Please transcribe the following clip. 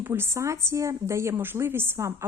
Пульсація дає можливість вам.